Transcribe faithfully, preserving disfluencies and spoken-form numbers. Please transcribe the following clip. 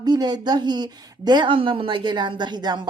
Bile, dahi, de anlamına gelen dahiden.